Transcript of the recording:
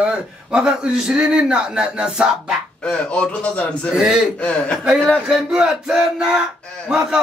Mwaka 27. Oh, 2007. Raila akaimbiwa tena mwaka.